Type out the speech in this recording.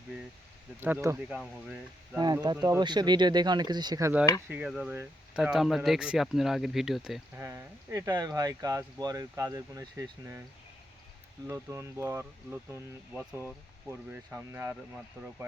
তা তো জলদি কাম হবে। হ্যাঁ, তা তো অবশ্যই ভিডিও দেখে অনেক কিছু শেখা যায়। শিখে যাবে। তা তো আমরা দেখছি আপনার আগের ভিডিওতে। হ্যাঁ, এটাই ভাই কাজ, বরের কাজের কোনো শেষ নেই। নতুন বর নতুন বছর পড়বে সামনে আর মাত্র।